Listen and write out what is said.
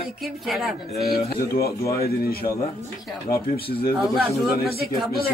Aleyküm selam. Bize dua edin inşallah. Rabbim sizleri de Allah duamızı başımızdan eksik kabul etmesin.